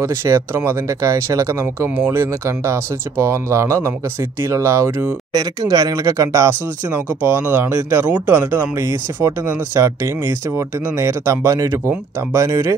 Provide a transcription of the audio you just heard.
ഒരു ക്ഷേത്രം, അതിന്റെ കാഴ്ചകളൊക്കെ നമുക്ക് മുകളിൽ നിന്ന് കണ്ട് ആസ്വദിച്ച് പോകാവുന്നതാണ്. നമുക്ക് സിറ്റിയിലുള്ള ആ ഒരു തിരക്കും കാര്യങ്ങളൊക്കെ കണ്ട് ആസ്വദിച്ച് നമുക്ക് പോകാവുന്നതാണ്. ഇതിന്റെ റൂട്ട് വന്നിട്ട് നമ്മൾ ഈസ്റ്റ് ഫോർട്ടിൽ നിന്ന് സ്റ്റാർട്ട് ചെയ്യും. ഈസ്റ്റ് ഫോർട്ടിൽ നിന്ന് നേരെ തമ്പാനൂർ പോകും. തമ്പാനൂർ.